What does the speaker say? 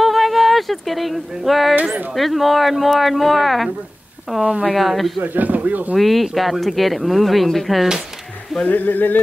Oh my gosh, it's getting worse. There's more and more and more. Oh my gosh. We got to get it moving because